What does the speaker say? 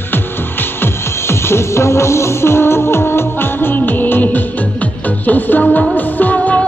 就算我说我爱你，就算我说。